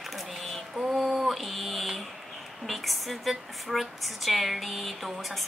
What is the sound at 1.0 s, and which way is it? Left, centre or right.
Mantra, centre.